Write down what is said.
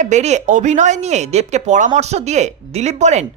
বেরিয়ে অভিনয় নিয়ে দেবকে পরামর্শ দিয়ে দিলীপ বলেন,